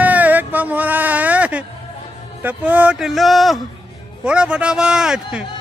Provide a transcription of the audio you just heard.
एक बम हो रहा है। टप्पू टिल्लू फोड़ो फटाफट।